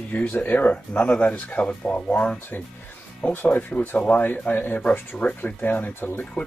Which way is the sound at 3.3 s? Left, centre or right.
Left.